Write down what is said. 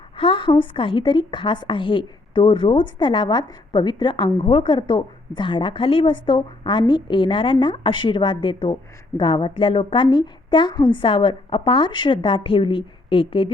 हा हंस काहीतरी खास आहे. तो रोज तलावात पवित्र आंघोळ करतो, झाडाखाली बसतो आणि येणाऱ्यांना आशीर्वाद देतो. गावातल्या लोकांनी त्या हंसावर अपार श्रद्धा ठेवली. एके.